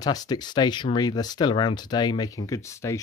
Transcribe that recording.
Fantastic stationery. They're still around today, making good stationery.